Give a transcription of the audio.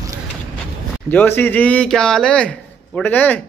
जोशी जी क्या हाल है, उठ गए?